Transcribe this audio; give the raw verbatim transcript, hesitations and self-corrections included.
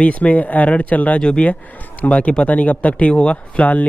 इसमें एरर चल रहा है जो भी है, बाकी पता नहीं कब तक ठीक होगा। फिलहाल।